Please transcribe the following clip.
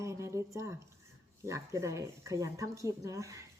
แหน่เด้อจ้า อยากจะได้ขยันทำคลิปนะ